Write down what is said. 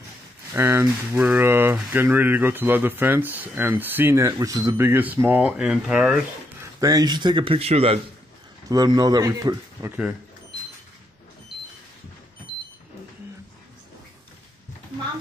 And we're getting ready to go to La Defense and CNET, which is the biggest mall in Paris. Dan, you should take a picture of that to let them know that we put... Okay. Mom.